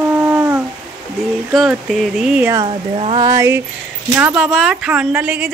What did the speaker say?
দিল কো তেরি ইয়াদ আই. না বাবা, ঠান্ডা লেগে।